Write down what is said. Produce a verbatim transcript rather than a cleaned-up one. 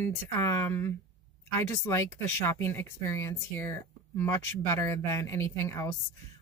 And um, I just like the shopping experience here much better than anything else.